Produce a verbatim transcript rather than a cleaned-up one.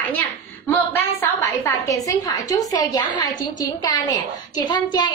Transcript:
Nha. một ba sáu bảy và kèm số điện thoại chốt sale giá hai chín chín k nè. Chị Thanh Trang.